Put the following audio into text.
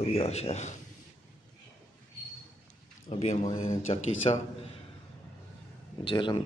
रिहाइश है। अभी हम आए हैं चकीसा झेलम।